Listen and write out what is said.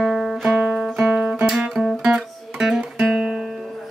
(no speech)